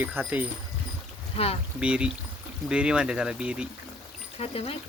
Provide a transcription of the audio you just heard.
खाते. हा. Berry, berry म्हणते त्याला, बेरी. खाते माहिती.